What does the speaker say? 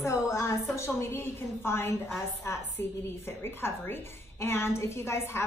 So social media, you can find us at CBD Fit Recovery. And if you guys have